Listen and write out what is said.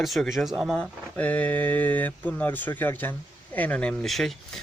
Sökeceğiz ama bunları sökerken en önemli şey.